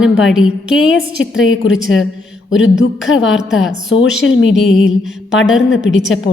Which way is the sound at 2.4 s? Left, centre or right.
Left.